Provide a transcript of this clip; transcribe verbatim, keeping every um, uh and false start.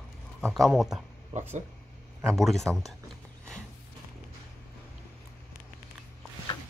아, 까먹었다. 락스? 아, 모르겠어, 아무튼.